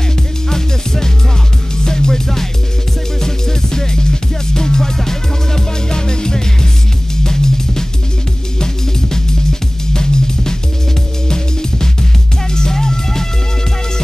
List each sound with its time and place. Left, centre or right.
0.5 s music: centre
9.1 s music: centre